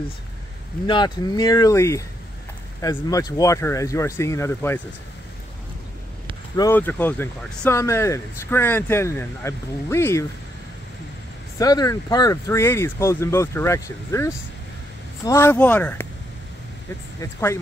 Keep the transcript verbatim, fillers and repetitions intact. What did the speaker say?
Not nearly as much water as you are seeing in other places. Roads are closed in Clarks Summit and in Scranton, and I believe southern part of three eighty is closed in both directions. There's it's a lot of water. It's, it's quite